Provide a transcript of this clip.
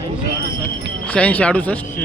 8668.